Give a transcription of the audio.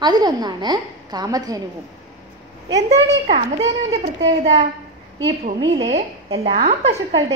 അതിലൊന്നാണ് കാമധേനുവും. എന്താണ് ഈ കാമധേനുവിന്റെ പ്രത്യേകത? ഈ ഭൂമിയിലെ എല്ലാ പശുക്കളുടെയും